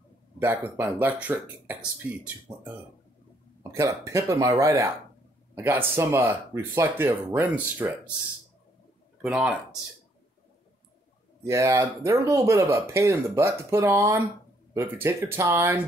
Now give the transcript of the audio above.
Back with my Lectric XP 2.0. I'm kind of pimping my ride out. I got some reflective rim strips put on it. Yeah, they're a little bit of a pain in the butt to put on, but if you take your time,